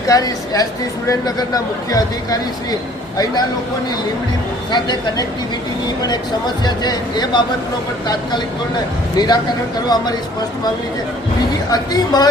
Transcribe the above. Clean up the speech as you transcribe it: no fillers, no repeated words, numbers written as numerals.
અધિકારી, એસટી સુરેન્દ્રનગરના મુખ્ય અધિકારી શ્રી, અહીંના લોકોની લીંબડી સાથે કનેક્ટિવિટીની પણ એક સમસ્યા છે, એ બાબતનો પણ તાત્કાલિક ધોરણે નિરાકરણ કરવા અમારી સ્પષ્ટ માંગણી છે. બીજી અતિ મહત્વ.